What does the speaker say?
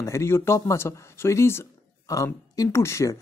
भन्दाखेरि यो टपमा छ, so it is input share.